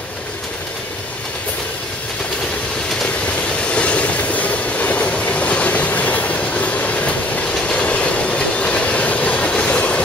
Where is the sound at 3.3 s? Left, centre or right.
Left.